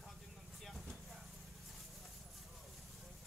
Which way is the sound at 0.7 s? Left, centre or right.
Centre.